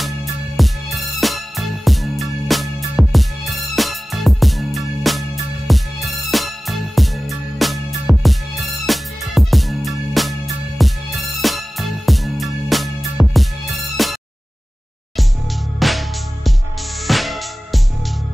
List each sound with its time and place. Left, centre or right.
0.0 s music: centre
15.8 s music: centre